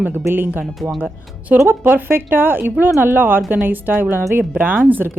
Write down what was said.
நமக்கு பில்லிங்க்கு அனுப்புவாங்க. ஸோ ரொம்ப பர்ஃபெக்டாக இவ்வளோ நல்லா ஆர்கனைஸ்டாக இவ்வளோ நிறைய பிராண்ட்ஸ் இருக்குது.